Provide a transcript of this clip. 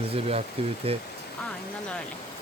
Bir aktivite. Aynen öyle.